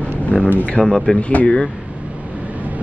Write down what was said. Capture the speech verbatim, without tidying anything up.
And then when you come up in here,